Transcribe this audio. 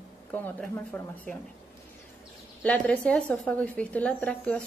con otras malformaciones. La atresia de esófago y fístula